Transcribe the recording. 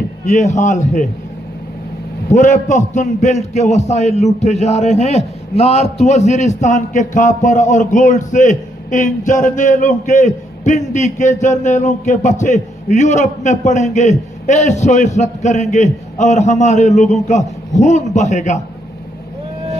ये हाल है। पूरे पख्तून बेल्ट के वसाइल लूटे जा रहे हैं। नॉर्थ वजीरिस्तान के कापर और गोल्ड से इन जर्नैलों के, पिंडी के जर्नैलों के बच्चे यूरोप में पढ़ेंगे, ऐशो इशरत करेंगे और हमारे लोगों का खून बहेगा।